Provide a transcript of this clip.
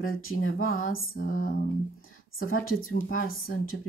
cineva, să faceți un pas în ce